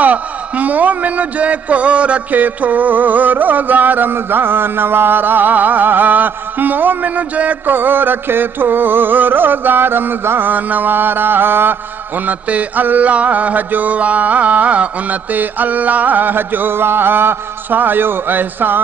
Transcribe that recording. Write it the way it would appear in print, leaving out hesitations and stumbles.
مومن جيڪو رکي ٿو روزا رمضان وارا، مومن جيڪو رکي ٿو روزا رمضان وارا، ان تي الله جو آ، ان تي الله جو آ سايو احسان.